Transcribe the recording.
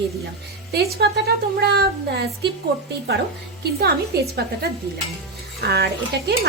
দিলাম। তেজপাতাটা তোমরা স্কিপ করতেই পারো, কিন্তু আমি তেজপাতাটা দিলাম। আর এটাকে